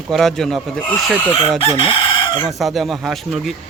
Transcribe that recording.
করার জন্য, আপনাদের উৎসাহিত করার জন্য। এবং ছাদে আমার হাঁস মুরগি।